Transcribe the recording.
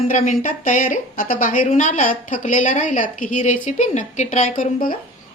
15 मिनिटात तयार आहे. आता बाहेरून आलात, थकलेला राहिलात की ही रेसिपी नक्की ट्राय करून बघा.